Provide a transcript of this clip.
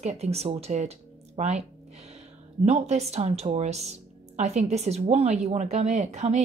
Get things sorted, right? Not this time, Taurus. I think this is why you want to come in.